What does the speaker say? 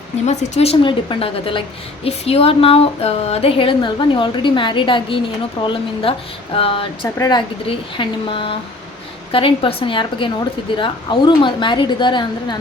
ನಿಮ್ಮ ಸಿಚುವೇಶನ್ ಮೇಲೆ ಡಿಪೆಂಡ್ ಆಗುತ್ತೆ. Like if you are ನಾವು ಅದೇ ಹೇಳಿದ್ನಲ್ವ, ನೀವು ಆಲ್ರೆಡಿ ಮ್ಯಾರಿಡ್ ಆಗಿ ಏನೋ ಪ್ರಾಬ್ಲಮಿಂದ ಸಪ್ರೇಟ್ ಆಗಿದ್ರಿ ಆ್ಯಂಡ್ ನಿಮ್ಮ ಕರೆಂಟ್ ಪರ್ಸನ್ ಯಾರ ಬಗ್ಗೆ ನೋಡ್ತಿದ್ದೀರಾ, ಅವರು ಮ್ಯಾರಿಡ್ ಇದ್ದಾರೆ ಅಂದರೆ.